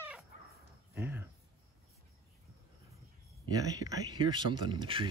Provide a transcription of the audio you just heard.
Yeah. Yeah, I hear something in the tree.